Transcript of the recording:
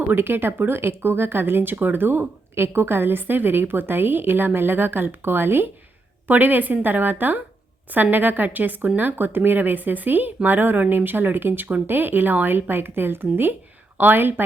ఉడికేటప్పుడు ఎక్కువగా కదిలించకూడదు, ఎక్కువ కదిలిస్తే విరిగిపోతాయి. ఇలా మెల్లగా కలుపుకోవాలి. పొడి వేసిన తర్వాత సన్నగా కట్ చేసుకున్న కొత్తిమీర వేసేసి మరో 2 నిమిషాలు ఉడికించుకుంటే ఇలా ఆయిల్ పైకి తేలుతుంది. ఆయిల్.